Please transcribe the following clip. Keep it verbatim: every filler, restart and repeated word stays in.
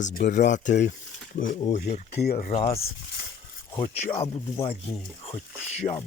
Збирати е, огірки раз хоча б два дні, хоча б.